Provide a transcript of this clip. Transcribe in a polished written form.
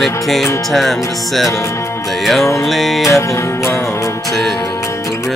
It came time to settle, they only ever wanted the